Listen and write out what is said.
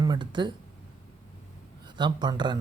எடுத்து தான் பண்ணுறேன்.